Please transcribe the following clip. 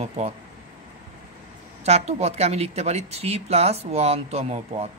পদ। 4তম পদকে আমি লিখতে পারি 3 প্লাস 1তম পদ।